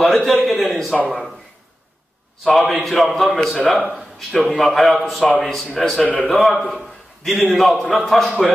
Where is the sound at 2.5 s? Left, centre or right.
Centre.